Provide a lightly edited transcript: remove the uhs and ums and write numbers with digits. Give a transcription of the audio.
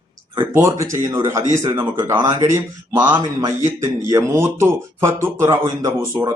Report ചെയ്യുന്ന ഒരു ഹദീസിൽ നമുക്ക് കാണാൻ കഴിയും, മാമിൻ മയ്യിത്തിൻ യമൂത്തു ഫതുഖ്റഉ ഇൻദഹു.